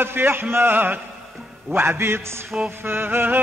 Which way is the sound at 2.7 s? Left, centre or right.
Right.